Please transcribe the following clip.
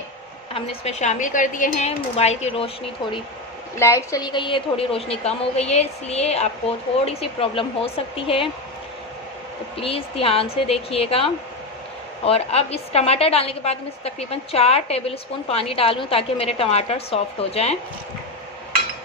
हमने इसमें शामिल कर दिए हैं। मोबाइल की रोशनी थोड़ी लाइट चली गई है, थोड़ी रोशनी कम हो गई है, इसलिए आपको थोड़ी सी प्रॉब्लम हो सकती है, तो प्लीज़ ध्यान से देखिएगा। और अब इस टमाटर डालने के बाद मैं तकरीबन 4 टेबलस्पून पानी डालूँ ताकि मेरे टमाटर सॉफ्ट हो जाएं।